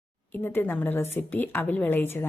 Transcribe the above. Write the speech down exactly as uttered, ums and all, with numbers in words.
ഇന്നത്തെ നമ്മുടെ റെസിപ്പി അവിൽ വിളയിച്ചതാണ്.